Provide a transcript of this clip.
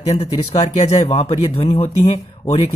अत्यंत तिरस्कार किया जाए वहां पर ये ध्वनि होती है। और ये।